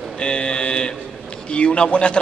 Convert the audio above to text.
Y una buena